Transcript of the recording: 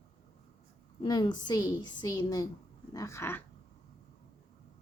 1441 นะคะ